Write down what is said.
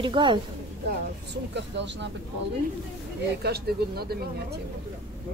Оберегают? Да, в сумках должна быть полынь, и каждый год надо менять его.